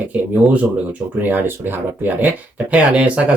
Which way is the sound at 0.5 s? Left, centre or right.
Right.